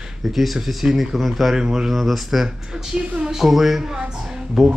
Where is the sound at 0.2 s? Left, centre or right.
Centre.